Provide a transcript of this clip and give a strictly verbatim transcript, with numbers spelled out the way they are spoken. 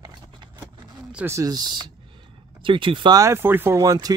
This is three two five, four four one two.